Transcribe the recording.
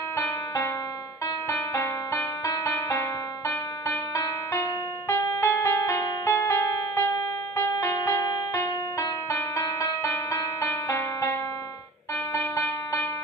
(no speech)